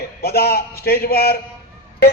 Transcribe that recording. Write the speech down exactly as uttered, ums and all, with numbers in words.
બધા સ્ટેજ પર.